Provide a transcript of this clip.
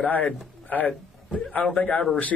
I don't think I ever received.